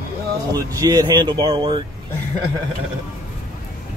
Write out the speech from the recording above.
This is legit handlebar work.